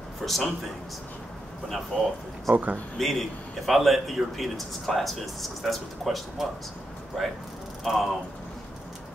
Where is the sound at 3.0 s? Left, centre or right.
Centre.